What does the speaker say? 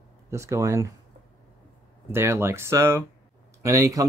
Just go in there like so. And then he comes